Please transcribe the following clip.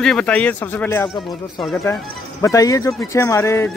जी बताइए, सबसे पहले आपका बहुत बहुत स्वागत है। बताइए जो पीछे हमारे।